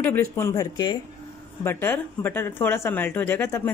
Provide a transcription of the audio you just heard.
Table spoon भर के butter. Butter थोड़ा सा मेल्ट हो जाएगा तब मैं।